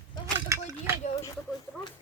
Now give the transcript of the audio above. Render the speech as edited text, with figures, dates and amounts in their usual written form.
Давай такой одеяло, я уже такой.